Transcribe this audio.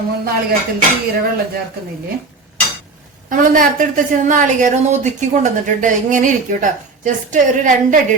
നമ്മൾ നാളികേരത്തിൽ തീരെ വെള്ളം ചേർക്കുന്നില്ലേ. നമ്മൾ നേരത്തെ എടുത്ത് വെച്ച നാളികേരം ഒന്ന് ഒതുക്കി കൊണ്ടുവന്നിട്ടുണ്ട്. ഇങ്ങനെ ഇരിക്കും കേട്ടോ. ജസ്റ്റ് ഒരു 2 അടി.